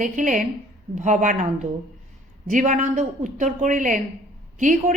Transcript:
দেখিলেন ভবানন্দ। জীবানন্দ উত্তর করিলেন, কি?